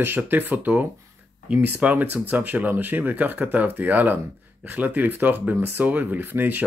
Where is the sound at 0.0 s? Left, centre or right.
Right.